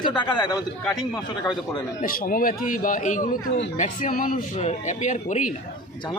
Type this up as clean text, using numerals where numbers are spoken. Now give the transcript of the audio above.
টাকা দেয়, তারপর কাটিং 500 টাকা হয়তো করে নেয়। না, সমব্যথী বা এইগুলো তো ম্যাক্সিমাম মানুষ অ্যাপেয়ার করেই না। জানা।